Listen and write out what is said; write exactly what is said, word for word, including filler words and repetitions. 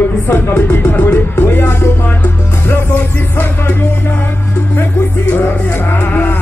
The sun gonna be eat and with it. Where you do, man? Love out the sun of New York. Make we see.